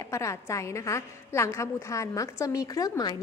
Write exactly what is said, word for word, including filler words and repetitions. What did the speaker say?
ประหลาดใจนะคะ หลังคำอุทานมักจะมีเครื่องหมาย